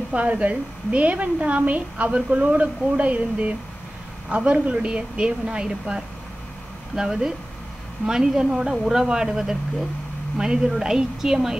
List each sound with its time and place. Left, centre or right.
0.1 s a woman's voice: right; by 11.5 s centre